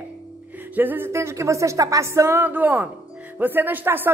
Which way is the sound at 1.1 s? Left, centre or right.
Right.